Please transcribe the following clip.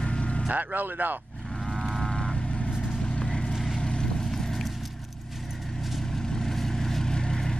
All right, roll it off.